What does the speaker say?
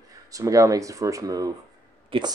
So Miguel makes the first move, gets